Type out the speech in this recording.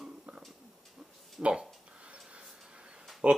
Bom.